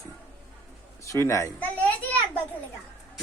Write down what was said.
শুই নাই। তাহলে এটি রাখবা খেলে।